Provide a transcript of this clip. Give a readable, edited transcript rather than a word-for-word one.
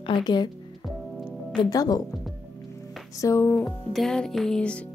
I get the double. So that is